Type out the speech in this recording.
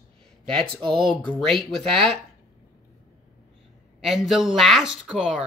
That's all great with that. And the last card.